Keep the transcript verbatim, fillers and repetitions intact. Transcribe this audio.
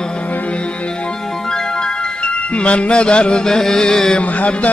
من ندردم هر.